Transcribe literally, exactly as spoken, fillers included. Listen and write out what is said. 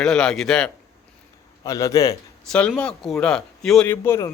ಹೇಳಲಾಗಿದೆ. ಅಲ್ಲದೆ ಸಲ್ಮಾ ಕೂಡ ಇವರಿಬ್ಬರನ್ನು.